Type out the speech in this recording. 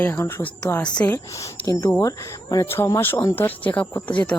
এখন সুস্থ আছে, কিন্তু ওর মানে 6 মাস অন্তর চেক আপ করতে যেতে।